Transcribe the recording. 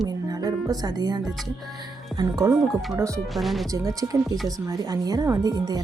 மீன்னால ரொம்ப சதையாக இருந்துச்சு. அண்ட் குழம்புக்கு போட சூப்பராக இருந்துச்சுங்க. சிக்கன் பீசஸ் மாதிரி. அண்ட் இறா வந்து இந்த.